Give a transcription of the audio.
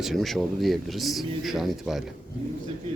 Geçirmiş oldu diyebiliriz şu an itibariyle.